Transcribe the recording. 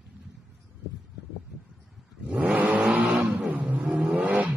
(no speech)